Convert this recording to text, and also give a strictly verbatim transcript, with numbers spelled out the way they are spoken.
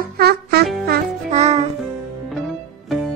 Ha ha ha ha.